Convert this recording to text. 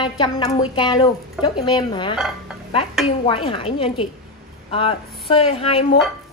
350k luôn. Chốt giùm em hả? Bát Tiên Quái Hải nha anh chị. C21.